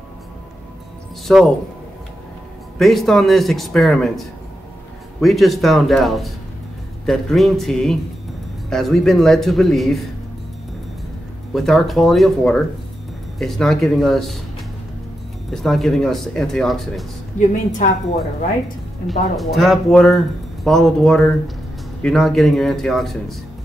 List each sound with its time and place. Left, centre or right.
1.2 s speech: centre
2.8 s speech: centre
11.5 s speech: centre
15.5 s speech: centre
17.4 s a woman's voice: left
19.0 s speech: centre